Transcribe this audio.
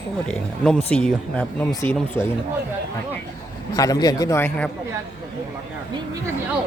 โอ้เด็กนมซีอยู่นะครับนมซีนมสวยอยู่นะครับ ขาดน้ำเลี้ยงนิดหน่อยนะครับ